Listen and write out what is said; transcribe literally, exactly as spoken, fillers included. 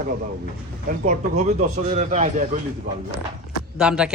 কথা হবে, কারণ কটক হবে দর্শকের একটা আইডিয়া করে নিতে পারবে। দামটা।